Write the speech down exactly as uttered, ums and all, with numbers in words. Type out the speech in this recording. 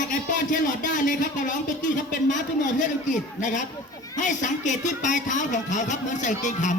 ไอป้อนเชลอดได้เลยครับกระร้องเบกกี้ครับเป็นม้าพื้นเมืองประเทศอังกฤษนะครับ ให้สังเกตที่ปลายเท้าของเขาครับเหมือนใส่เกงขา